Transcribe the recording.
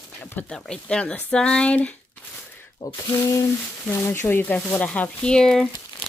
I'm gonna put that right there on the side. Okay, then I'm gonna show you guys what I have here.